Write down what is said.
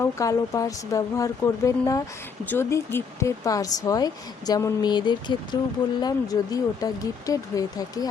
কালো পার্স ব্যবহার করবেন না। যদি গিফটের পার্স হয়, যেমন মেয়েদের ক্ষেত্রেও বললাম, যদি ওটা গিফটেড হয়ে থাকে।